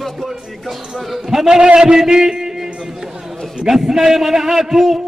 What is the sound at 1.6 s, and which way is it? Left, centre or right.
Speech, right.